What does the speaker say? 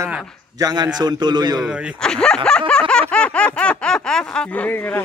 Jangan sontoloyo.